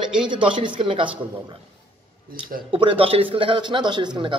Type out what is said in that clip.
এই যে 10-এর স্কেল নিয়ে কাজ করবো আমরা, উপরে 10-এর স্কেল দেখা যাচ্ছে না, 10-এর স্কেল নিয়ে কাজ।